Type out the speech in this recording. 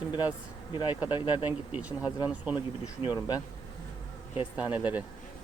Biraz bir ay kadar ileriden gittiği için Haziran'ın sonu gibi düşünüyorum ben kestaneleri.